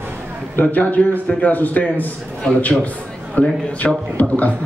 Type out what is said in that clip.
Los judges tienen que dar sus tens o los chops, ¿vale? Chop pa' tu casa.